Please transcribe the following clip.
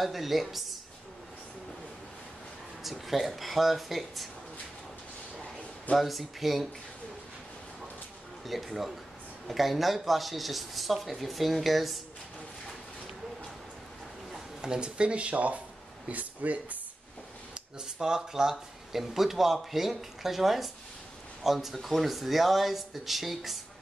The lips to create a perfect rosy pink lip look. Again, no brushes, just soften it with your fingers. And then to finish off, we spritz the sparkler in Boudoir Pink, close your eyes, onto the corners of the eyes, the cheeks.